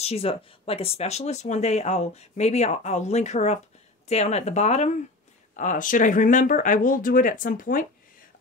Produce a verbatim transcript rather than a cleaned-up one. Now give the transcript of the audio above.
She's a like a specialist. One day I'll maybe I'll, I'll link her up down at the bottom. Uh, should I remember? I will do it at some point.